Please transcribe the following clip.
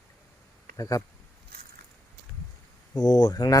นะครับ โอ้ ทั้งนั้น